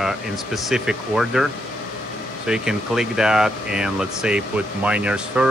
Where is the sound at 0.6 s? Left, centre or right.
Centre.